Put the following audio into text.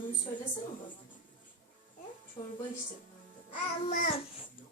Söylesene bana. Çorba içtim ben de. Ama.